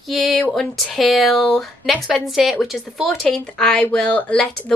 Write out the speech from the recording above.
You until next Wednesday, which is the 14th. I will let the